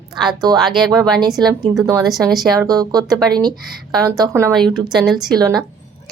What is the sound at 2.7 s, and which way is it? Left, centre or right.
Speech, centre.